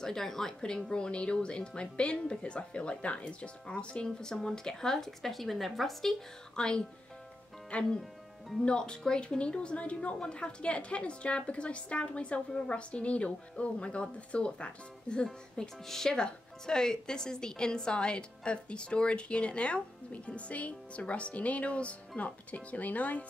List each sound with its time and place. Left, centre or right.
0.0 s speech: centre
6.5 s speech: centre
8.0 s music: centre
8.6 s a woman's voice: centre